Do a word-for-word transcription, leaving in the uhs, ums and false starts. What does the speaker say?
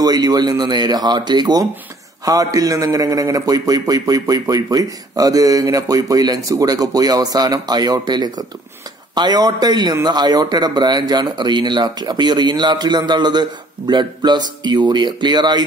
പോയി ലിവറിൽ നിന്ന് നേരെ ഹാർട്ടിലേക്ക് പോകും. ഹാർട്ടിൽ നിന്ന് ഇങ്ങനെ ഇങ്ങനെ ഇങ്ങനെ പോയി പോയി പോയി പോയി പോയി പോയി പോയി അത് ഇങ്ങനെ പോയി പോയി ലങ്സ് കൂടെ ഒക്കെ പോയി അവസാനം അയോട്ടയിലേക്ക് എത്തും. അയോട്ടയിൽ നിന്ന് അയോട്ടയുടെ ബ്രാഞ്ചാണ് റീനൽ ആർട്ടറി. അപ്പൊ ഈ റീനൽ ആർട്ടറിയിൽ എന്താ ഉള്ളത്? Blood plus urea. Clear ആയി?